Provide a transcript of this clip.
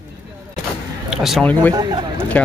अस्सलाम वालेकुम भाई, क्या?